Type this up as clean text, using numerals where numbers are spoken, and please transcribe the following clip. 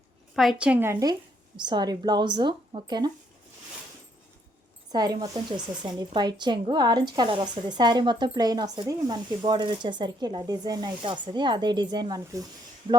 పైట్ చెంగు అండి, sorry blouse, ఓకేనా. శారీ మొత్తం చూసేసండి. పైట్ చెంగు ఆరెంజ్ కలర్ వస్తుంది. శారీ మొత్తం ప్లెయిన్ వస్తుంది. మనకి బార్డర్ వచ్చేసరికి ఇలా డిజైన్ అయితే వస్తుంది. అదే డిజైన్ మనకి.